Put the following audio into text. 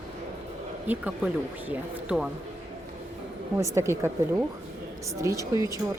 І капелюх є в тон. Ось такий капелюх з стрічкою чорною.